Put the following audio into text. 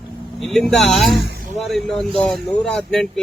ಇಲ್ಲಿಂದ ಸುಮಾರು ಇನ್ನೊಂದು 118.